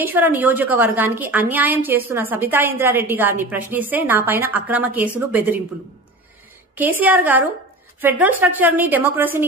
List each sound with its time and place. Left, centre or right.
0.0 s a woman's voice: centre
6.7 s a woman's voice: centre